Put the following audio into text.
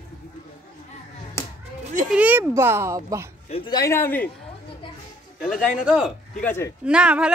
রে বাবা, খেলতে যাই না আমি, খেলতে যাই না তো, ঠিক আছে। না ভালো।